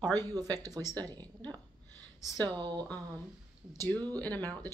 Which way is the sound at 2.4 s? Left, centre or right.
Right.